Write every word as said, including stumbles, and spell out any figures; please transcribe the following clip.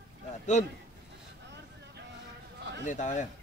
Nah, tun. Ini tangannya.